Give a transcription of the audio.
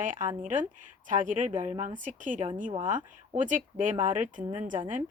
안일은 자기를 멸망시키려니와 오직 내 말을 듣는 자는.